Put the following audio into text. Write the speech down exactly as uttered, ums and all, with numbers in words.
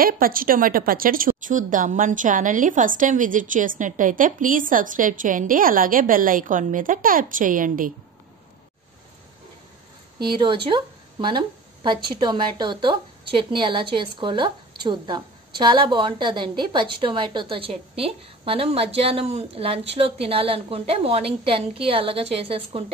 పచ్చి టొమాటో పచ్చడి చూద్దాం. మన ఛానల్ని first time visit చేసినట్టయితే ప్లీజ్ సబ్స్క్రైబ్ చేయండి, అలాగే బెల్ ఐకాన్ మీద ట్యాప్ చేయండి. ఈరోజు మనం పచ్చి టొమాటోతో చట్నీ ఎలా చేసుకోవాలో చూద్దాం. చాలా బాగుంటుందండి పచ్చి టొమాటోతో చట్నీ. మనం మధ్యాహ్నం లంచ్లో తినాలనుకుంటే మార్నింగ్ టెన్కి అలాగా చేసేసుకుంటే.